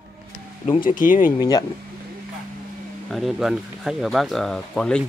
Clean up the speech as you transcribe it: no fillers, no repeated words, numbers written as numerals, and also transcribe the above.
Đúng chữ ký mình nhận. Đây, đoàn khách ở bác ở Quảng Ninh.